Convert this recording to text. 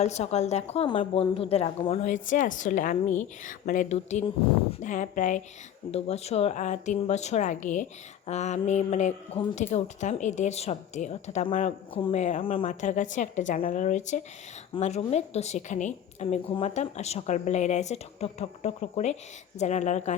সকাল সকাল দেখো আমার বন্ধুদের আগমন হয়েছে। আসলে আমি মানে 2-3, হ্যাঁ প্রায় 2 বছর 3 বছর আগে আমি মানে ঘুম থেকে উঠতাম এদের শব্দে, অর্থাৎ আমার ঘুমে আমার মাথার কাছে একটা জানালা রয়েছে আমার রুমে, তো সেখানেই আমি ঘুমাতাম। আর সকালবেলা এরা এসে ঠক ঠক ঠক ঠক করে জানালার।